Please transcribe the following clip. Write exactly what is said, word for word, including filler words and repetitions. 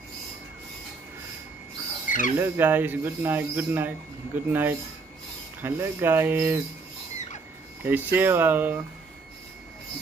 Hello guys, good night, good night, good night. Hello guys, कैसे हो?